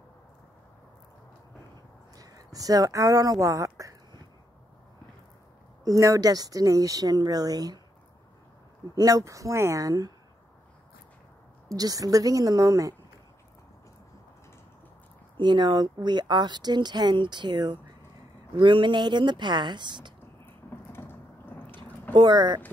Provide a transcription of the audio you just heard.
So out on a walk, no destination really, no plan, just living in the moment. You know, we often tend to ruminate in the past or